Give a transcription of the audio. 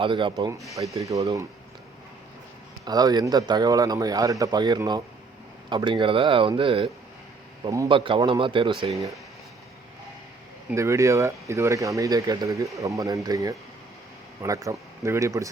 பாதுகாப்பாகவும் வைத்திருக்க உதவும். அதாவது எந்த தகவலை நம்ம யார்கிட்ட பகிரணும் அப்படிங்கிறத வந்து ரொம்ப கவனமாக தேர்வு செய்யுங்க. இந்த வீடியோவை இது வரைக்கும் அமைதியாக கேட்டதுக்கு ரொம்ப நன்றிங்க. வணக்கம். இந்த வீடியோ பிடிச்சி.